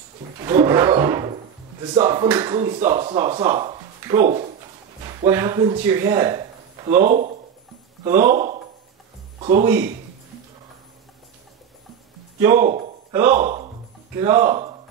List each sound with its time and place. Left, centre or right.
0.4 s a sound: centre
2.0 s speech: centre
7.1 s speech: centre
8.0 s speech: centre
9.4 s speech: centre
12.4 s speech: centre
12.6 s speech: centre
13.1 s speech: centre